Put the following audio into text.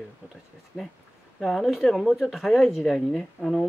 いう形ですね。だからあの人がもうちょっと早い時代にね、